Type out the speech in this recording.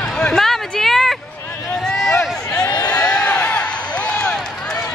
Mama dear!